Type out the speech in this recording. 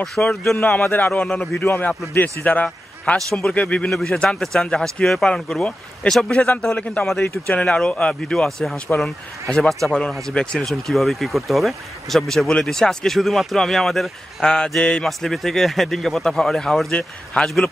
পরামর্শের জন্য আমাদের আরও অন্যান্য ভিডিও আমি আপলোড দিয়েছি। যারা হাঁস সম্পর্কে বিভিন্ন বিষয়ে জানতে চান যে হাঁস কীভাবে পালন করব, এসব বিষয়ে জানতে হলে কিন্তু আমাদের ইউটিউব চ্যানেলে আরও ভিডিও আছে, হাঁস পালন, হাঁসের বাচ্চা পালন, হাঁসের ভ্যাকসিনেশন কীভাবে কী করতে হবে, এসব বিষয়ে বলে দিচ্ছি। আজকে শুধুমাত্র আমি আমাদের যে এই মাছলেবি থেকে ডিঙ্গাপোতা হাওয়ার যে হাঁসগুলো